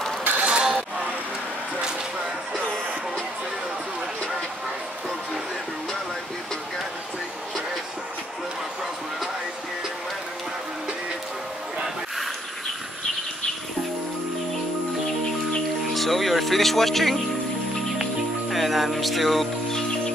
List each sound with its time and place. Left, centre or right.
0.4 s a sound: right
15.9 s speech: centre
18.5 s music: centre